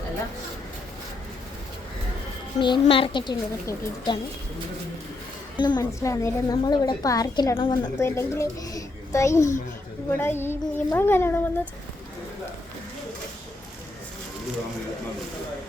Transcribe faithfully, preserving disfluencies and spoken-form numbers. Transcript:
മീൻ മാർക്കറ്റിലൂടെ കയറിയിരിക്കുകയാണ്. ഒന്നും മനസ്സിലാകുന്നില്ല. നമ്മളിവിടെ പാർക്കിലാണോ വന്നത്, അല്ലെങ്കിൽ തൈ ഇവിടെ ഈ മീൻ വാങ്ങാനാണോ വന്നത്?